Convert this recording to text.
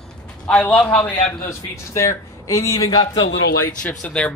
I love how they added those features there, and you even got the little light strips in there.